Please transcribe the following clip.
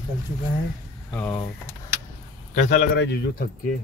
निकल चुका है। हाँ, कैसा लग रहा है जीजू थक के?